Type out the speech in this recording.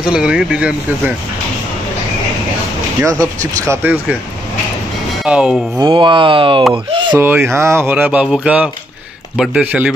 कैसे लग रही है डिजाइन, कैसे हैं? यहाँ सब चिप्स खाते हैं इसके। वाह, सो यहाँ हो रहा है बाबू का बर्थडे सेलिब्रेशन।